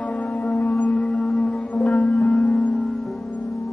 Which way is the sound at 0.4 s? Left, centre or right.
Centre.